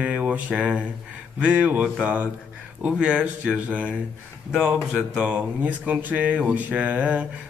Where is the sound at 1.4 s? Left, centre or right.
Centre.